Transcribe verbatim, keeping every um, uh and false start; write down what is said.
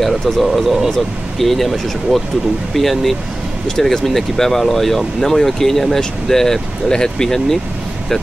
Az a, az a, az a kényelmes, és akkor ott tudunk pihenni, és tényleg ezt mindenki bevállalja. Nem olyan kényelmes, de lehet pihenni. Tehát.